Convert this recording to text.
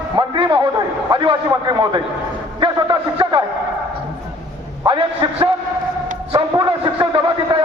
मंत्री महोदय, आदिवासी मंत्री महोदय, ते स्वतः शिक्षक आहेत आणि एक शिक्षक संपूर्ण शिक्षक जमातीचा.